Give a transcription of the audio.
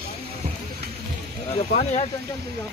ये पानी है टैंकर।